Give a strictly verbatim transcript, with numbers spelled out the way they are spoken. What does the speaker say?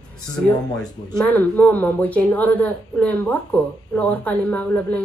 Sizni muammoyingiz bo'yicha. Mani muammom bo'yicha. Endi orada ular ham borku, ular orqali man ular bilan.